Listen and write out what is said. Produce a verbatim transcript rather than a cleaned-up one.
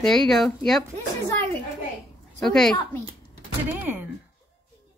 There you go. Yep. This is Irish. Okay. Okay. Someone taught me. Put it in.